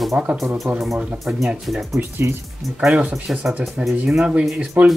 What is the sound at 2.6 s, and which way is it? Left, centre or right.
Speech, centre.